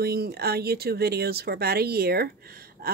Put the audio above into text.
Doing YouTube videos for about a year.